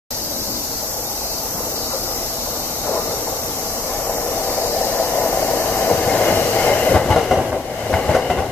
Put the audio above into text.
(no speech)